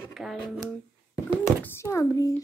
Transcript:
Caramba, como é que se abre isso?